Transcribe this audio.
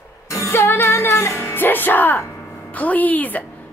Dun-dun-dun. Tisha! Please!